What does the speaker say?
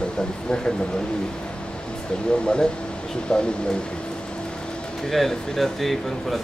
שהייתה לפני כן, גם ראינו אצטדיון מלא, פשוט תענוג לעיר חיפה. תראה, לפי דעתי, קודם כל.